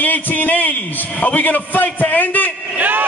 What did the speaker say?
1880s. Are we going to fight to end it?